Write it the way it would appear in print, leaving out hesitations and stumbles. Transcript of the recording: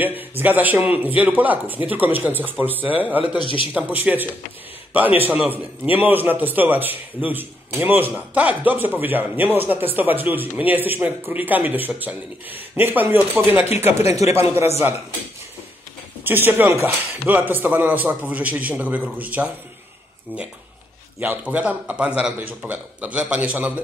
Zgadza się wielu Polaków, nie tylko mieszkających w Polsce, ale też gdzieś tam po świecie. Panie szanowny, nie można testować ludzi. Nie można. Tak, dobrze powiedziałem, nie można testować ludzi. My nie jesteśmy królikami doświadczalnymi. Niech pan mi odpowie na kilka pytań, które panu teraz zadam. Czy szczepionka była testowana na osobach powyżej 60 roku życia? Nie. Ja odpowiadam, a pan zaraz będziesz odpowiadał. Dobrze, panie szanowny?